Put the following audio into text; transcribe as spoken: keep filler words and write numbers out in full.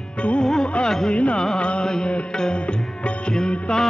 तू अधिनायक चिंता.